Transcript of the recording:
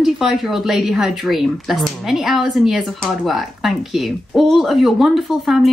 75-year-old lady her dream. Blessing many hours and years of hard work. Thank you. All of your wonderful family.